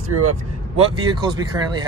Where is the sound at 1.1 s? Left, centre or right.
Centre.